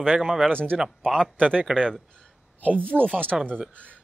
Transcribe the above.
வேகமாக வேலை செஞ்சு நான் பார்த்ததே கிடையாது. அவ்வளோ ஃபாஸ்ட்டாக இருந்தது.